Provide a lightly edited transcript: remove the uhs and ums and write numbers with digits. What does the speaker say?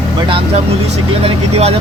But आमच्या मुली शिकल्या आणि किती वाजे.